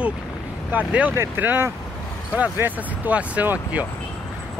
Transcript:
Cadê o Detran para ver essa situação aqui, ó?